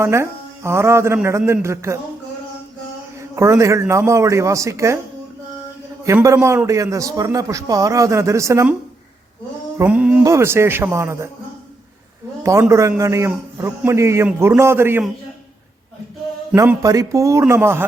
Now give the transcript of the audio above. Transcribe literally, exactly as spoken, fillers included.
ஆராதனம் நடந்துருக்கு. குழந்தைகள் நாமாவளி வாசிக்க எம்பெருமானுடைய அந்த ஸ்வர்ண புஷ்ப ஆராதன தரிசனம் ரொம்ப விசேஷமானது. பாண்டுரங்கனையும் ருக்மணியையும் குருநாதரையும் நம் பரிபூர்ணமாக.